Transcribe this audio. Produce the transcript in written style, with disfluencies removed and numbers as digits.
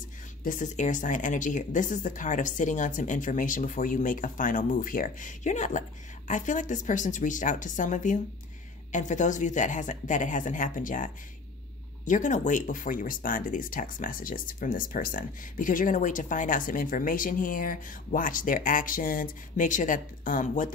This is air sign energy here. This is the card of sitting on some information before you make a final move here. You're not, I feel like this person's reached out to some of you. And for those of you that it hasn't happened yet, you're going to wait before you respond to these text messages from this person, because you're going to wait to find out some information here, watch their actions, make sure that what